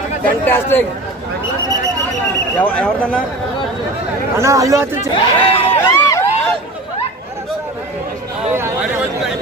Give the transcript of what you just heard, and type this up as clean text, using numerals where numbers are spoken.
Fantastic. ఎవరిదన్నా అన్న అల్లు అర్జున్.